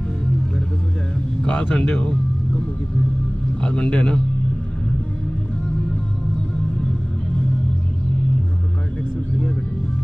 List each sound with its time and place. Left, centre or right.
1.4 s speech: centre
3.6 s a man's voice: centre